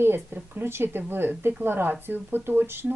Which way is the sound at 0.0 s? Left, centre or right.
Right.